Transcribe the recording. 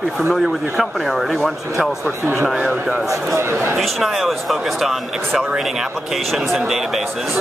Be familiar with your company already. Why don't you tell us what FusionIO does? FusionIO is focused on accelerating applications and databases.